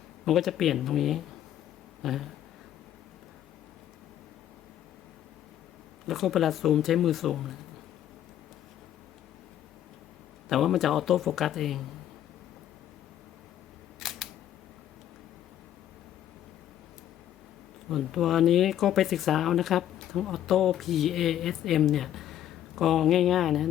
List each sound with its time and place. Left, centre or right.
0.3 s speech: centre
2.0 s a sound: centre
6.1 s speech: centre
10.5 s speech: centre
14.0 s camera: centre
17.8 s speech: centre